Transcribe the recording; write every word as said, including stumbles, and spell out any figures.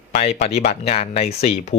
ไปปฏิบัติงานใน สี่ภู